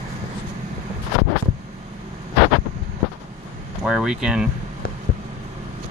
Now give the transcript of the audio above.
Where we can